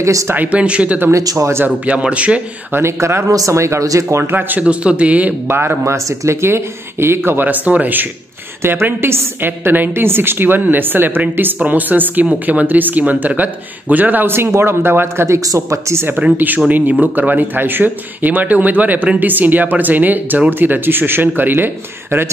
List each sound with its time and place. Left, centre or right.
0.0 s speech: right
0.3 s speech: right
1.1 s speech: right
1.9 s speech: centre
2.7 s speech: right
4.3 s speech: right
5.5 s speech: right
16.3 s speech: right